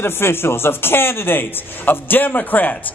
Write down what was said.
Officials, of candidates, of Democrats.